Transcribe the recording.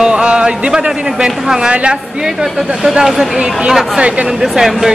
Di ba dati nagbenta ka nga last year, 2018, nag-start ka ng December.